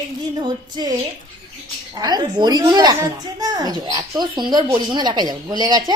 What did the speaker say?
একদিন হচ্ছে আর বড়িগুলো দেখো না, এত সুন্দর বড়িগুলো দেখা যাবে গলে গেছে।